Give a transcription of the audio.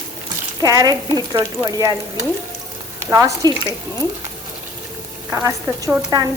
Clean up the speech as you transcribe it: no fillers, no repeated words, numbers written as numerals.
Carrot beetroot వడియాలు ఇవి last year పెట్టి కాస్త చూడటానికి.